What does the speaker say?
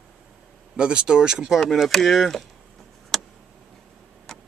Another storage compartment up here.